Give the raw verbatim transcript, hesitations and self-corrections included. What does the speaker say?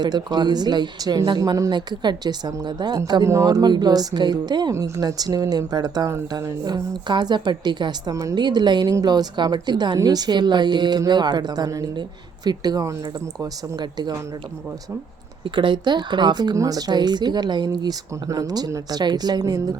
Please like చేయండి. ఇందాక మనం నెక్ కట్ చేసాం కదా, ఇంకా మోర్ నార్మల్ బ్లౌజ్కి అయితే మీకు నచ్చినవి నేను పెడతా ఉంటానండి. కాజా పట్టీకి వేస్తామండి. ఇది లైనింగ్ బ్లౌజ్ కాబట్టి దాన్ని షేప్ పట్టీ కింద వాడతామండి, ఫిట్గా ఉండడం కోసం, గట్టిగా ఉండడం కోసం. ఇక్కడైతే ఇక్కడైతే నేను స్ట్రైట్గా లైన్ గీసుకుంటున్నాను. చిన్న స్ట్రైట్ లైన్ ఎందుకు?